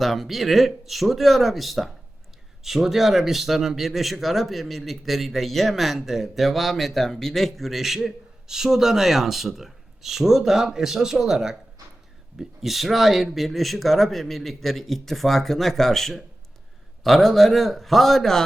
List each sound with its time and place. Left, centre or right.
0.0 s speech: centre